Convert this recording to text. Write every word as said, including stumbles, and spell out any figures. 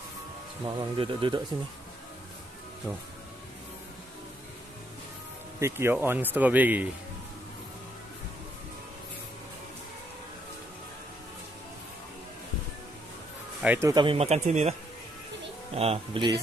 Semua orang duduk-duduk sini. Tu. Pick your own strawberry. Hari tu kami makan sini lah. Ah, beli.